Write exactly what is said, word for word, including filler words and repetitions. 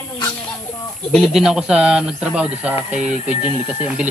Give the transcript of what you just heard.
Bilib din ako sa nagtrabaho doon sa kay Kuya Junli kasi ang bilis.